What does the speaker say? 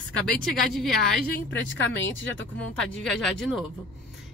Acabei de chegar de viagem, praticamente, já tô com vontade de viajar de novo.